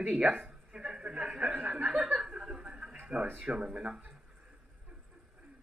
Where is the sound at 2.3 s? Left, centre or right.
Right.